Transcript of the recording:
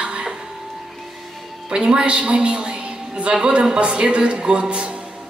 Понимаешь, мой милый, за годом последует год.